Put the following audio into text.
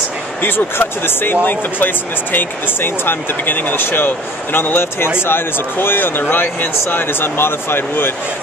These were cut to the same length and placed in this tank at the same time at the beginning of the show. And on the left-hand side is Accoya, on the right-hand side is unmodified wood.